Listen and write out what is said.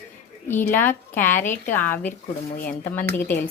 ఇలా క్యారెట్ ఆవిరి కుడుము ఎంతమందికి తెలుసు?